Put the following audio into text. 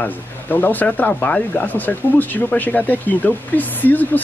Então dá um certo trabalho e gasta um certo combustível para chegar até aqui. Então eu preciso que você